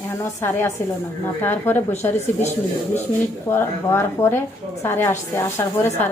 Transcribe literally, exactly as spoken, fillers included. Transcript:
এখনও স্যারে আসিল না। না তারপরে বসে রয়েছি বিশ মিনিট। বিশ মিনিট পর হওয়ার পরে স্যারে আসছে। আসার পরে স্যার।